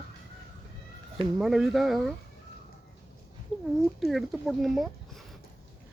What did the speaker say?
என் மனைவி தான் ஊட்டி எடுத்து போடணுமா.